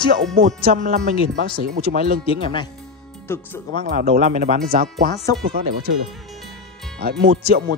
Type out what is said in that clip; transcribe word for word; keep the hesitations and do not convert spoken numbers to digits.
Triệu một trăm năm mươi nghìn bác sở hữu một chiếc máy lưng tiếng ngày hôm nay. Thực sự các bác là đầu năm em bán giá quá sốc cho các để bác chơi rồi. Đấy, một triệu một.